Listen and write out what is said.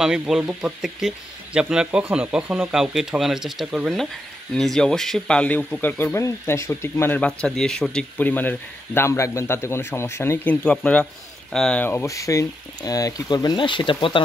আমি বলবো প্রত্যেককে যে আপনারা কখনো কখনো কাউকে ঠকানোর চেষ্টা করবেন না, নিজে অবশ্যই পারলে উপকার করবেন, তাই সঠিক মানের বাচ্চা দিয়ে সঠিক পরিমাণের দাম রাখবেন, তাতে কোনো সমস্যা নেই। কিন্তু আপনারা অবশ্যই কি করবেন না, সেটা প্রতারণা।